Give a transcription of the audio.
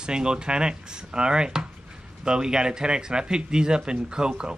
Single 10X. All right. But we got a 10X, and I picked these up in Cocoa.